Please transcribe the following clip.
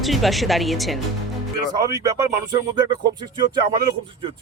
পাশে দাঁড়িয়েছেন। স্বাভাবিক ব্যাপার, মানুষের মধ্যে একটা ক্ষোভ সৃষ্টি হচ্ছে, আমাদেরও ক্ষোভ সৃষ্টি হচ্ছে।